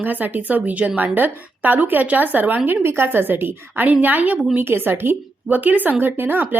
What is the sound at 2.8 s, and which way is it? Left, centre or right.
A woman's voice, right.